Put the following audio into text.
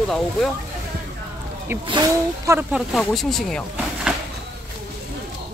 나오고요. 잎도 파릇파릇하고 싱싱해요.